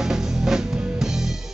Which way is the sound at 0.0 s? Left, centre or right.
Centre.